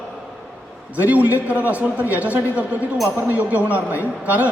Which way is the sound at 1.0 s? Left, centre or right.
Right.